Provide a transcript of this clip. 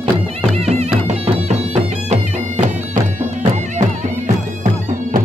(no speech)